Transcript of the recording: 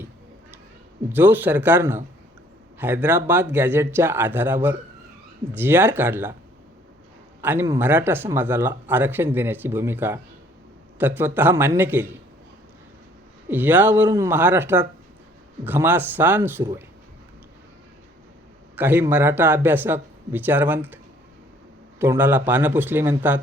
जो सरकारनं हैदराबाद गॅजेटच्या आधारावर GR काढला आणि मराठा समाजाला आरक्षण देण्याची भूमिका तत्वतः मान्य केली, यावरून महाराष्ट्रात घमासान सुरू आहे. काही मराठा अभ्यासक, विचारवंत तोंडाला पानं पुसली म्हणतात.